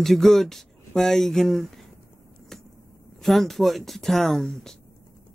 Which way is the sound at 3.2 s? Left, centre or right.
Centre.